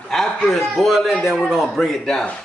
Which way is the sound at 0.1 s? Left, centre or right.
Centre.